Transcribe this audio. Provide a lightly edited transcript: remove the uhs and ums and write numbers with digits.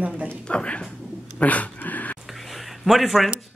Okay. My dear friends.